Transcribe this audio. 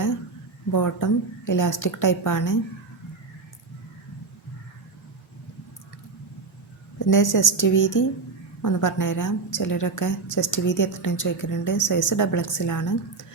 Bottom elastic ടൈപ്പാണ്. ഇതിന്റെ chest വീതി ഒന്ന് പറഞ്ഞുതരാം. ചിലരൊക്കെ ചെസ്റ്റ് വീതി എത്രയെന്ന് ചോദിക്കുന്നുണ്ട്. Size XXL.